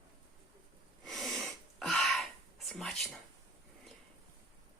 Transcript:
Ах, смачно.